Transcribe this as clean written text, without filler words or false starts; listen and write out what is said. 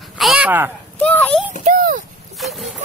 Ayah, Apa? Ya itu.